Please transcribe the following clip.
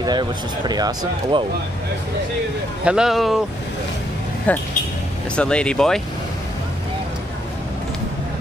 There, which is pretty awesome. Whoa. Hello! It's a lady boy.